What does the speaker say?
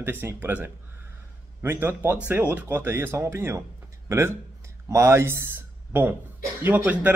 Por exemplo. No entanto, pode ser outro corte aí, é só uma opinião, beleza? Mas, bom, e uma coisa interessante.